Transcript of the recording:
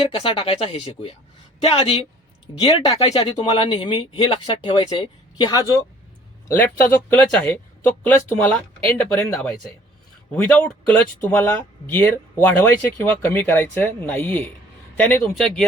कसा टाकायचा हे शिकूया. त्याआधी गिअर टाकायच्या आधी तुम्हाला नेहमी हे लक्षात ठेवायचं आहे की हा जो लेफ्टचा जो क्लच आहे तो क्लच तुम्हाला एंडपर्यंत दाबायचा आहे. विदाऊट क्लच तुम्हाला गिअर वाढवायचे किंवा कमी करायचं नाहीये. त्याने तुमच्या गिअर